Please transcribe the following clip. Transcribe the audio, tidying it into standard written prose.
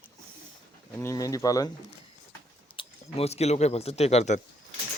आणि मेंढीपालन मोजके लोक आहे फक्त ते करतात.